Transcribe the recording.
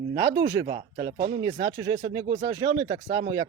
Nadużywa telefonu, nie znaczy, że jest od niego uzależniony, tak samo jak